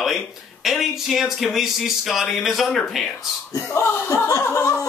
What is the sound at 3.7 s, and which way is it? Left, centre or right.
Speech, left.